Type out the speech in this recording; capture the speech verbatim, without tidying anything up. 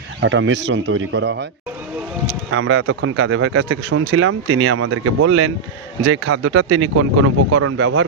একটা মিশ্রণ তৈরি করা হয়। আমরা এতক্ষণ কাদের ভাইয়ের কাছ থেকে শুনছিলাম, তিনি আমাদেরকে বললেন যে খাদ্যটা তিনি কোন কোন উপকরণ ব্যবহার।